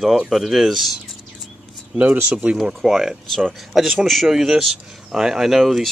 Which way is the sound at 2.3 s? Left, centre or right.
Right.